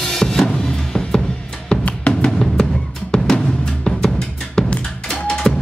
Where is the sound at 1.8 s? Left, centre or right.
Left; by 5.5 s centre.